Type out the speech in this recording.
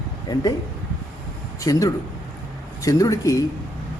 అంటే చంద్రుడికి.